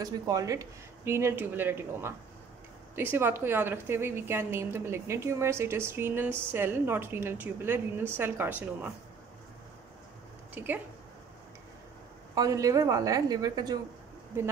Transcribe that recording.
We called it renal tubular adenoma. तो इसी बात को याद रखते हुए we can name the malignant tumors. It is renal cell, not renal tubular, renal cell carcinoma. ठीक है। और जो लिवर वाला है, लिवर का जो।